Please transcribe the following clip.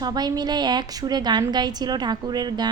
সবাই মিলে এক সুরে গান গাইছিল, ঠাকুরের গান।